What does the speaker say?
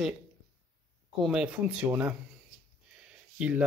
Come funziona il